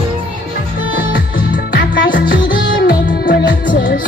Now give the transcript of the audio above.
আকাশ চিরে মেঘ করেছে।